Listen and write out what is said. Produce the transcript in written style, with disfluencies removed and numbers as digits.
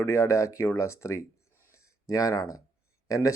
പൊടിയാടയാക്കിയുള്ള സ്ത്രീ ഞാനാണ്. എന്റെ.